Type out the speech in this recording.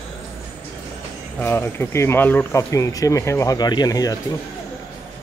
क्योंकि माल रोड काफ़ी ऊंचे में है, वहाँ गाड़ियाँ नहीं जाती।